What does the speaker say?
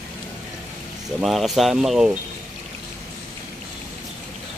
Sa mga kasama ko.